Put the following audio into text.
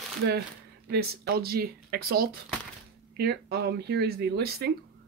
This LG Exalt here. Here is the listing.